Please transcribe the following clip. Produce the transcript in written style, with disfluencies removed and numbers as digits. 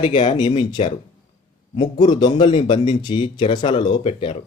నియమించారు. ముగ్గురు దొంగల్ని బంధించి చెరసాలలో పెట్టారు.